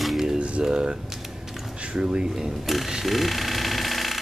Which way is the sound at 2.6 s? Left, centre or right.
Centre.